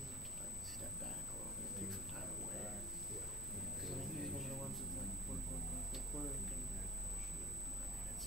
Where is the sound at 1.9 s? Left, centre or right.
Centre.